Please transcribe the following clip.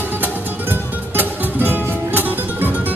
(no speech)